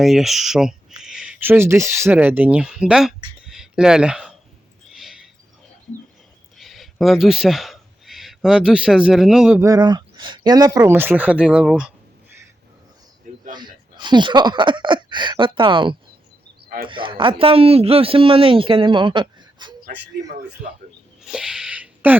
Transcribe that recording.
Я що. Щось десь всередині, да, Ляля? Ладуся, Ладуся зерно вибира. Я на промисли ходила, Вов. Ти там не Да. Отам. А там. А там зовсім маленьке нема. Пошли, малыш, лапы. Так.